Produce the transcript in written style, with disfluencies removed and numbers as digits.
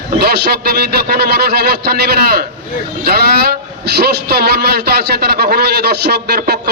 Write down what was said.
দর্শকদের বিরুদ্ধে কোনো মানুষ অবস্থান নেবে না। যারা সুস্থ মন মানসিকতা আছে তারা কখনো এই দর্শকদের পক্ষে।